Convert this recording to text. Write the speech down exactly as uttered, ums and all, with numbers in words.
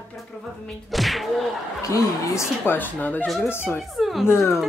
Pra provavelmente do soco. Que isso, Paty, nada de agressões. Não,